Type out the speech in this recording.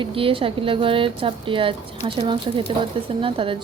গিয়ে শাকিলা ঘরের চাপটি হাঁসের মাংস খেতে পারতেছেন না, তাদের।